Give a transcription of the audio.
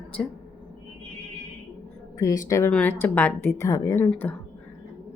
ফ্রিজটা এবার মনে হচ্ছে বাদ দিতে হবে, জানেন তো।